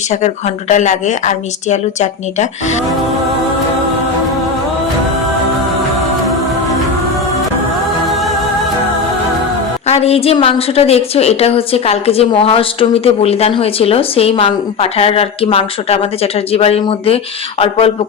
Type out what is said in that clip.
শাকের ঘন্টটা লাগে আর মিষ্টি আলুর চাটনিটা। আর এই যে মাংসটা দেখছো, এটা হচ্ছে কালকে যে মহাঅষ্টমীতে বলিদান হয়েছিল সেই পাঁঠার আর কি মাংসটা আমাদের চ্যাটার্জি বাড়ির মধ্যে অল্প অল্প।